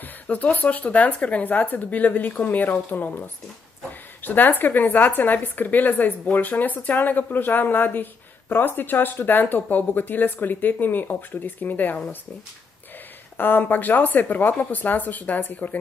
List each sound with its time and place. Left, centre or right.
0.0 s a woman's voice: left
13.4 s a woman's voice: left